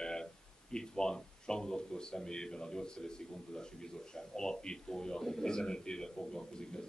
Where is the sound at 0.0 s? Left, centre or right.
Centre.